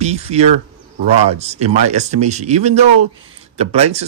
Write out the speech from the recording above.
Beefier rods, in my estimation. Even though the blanks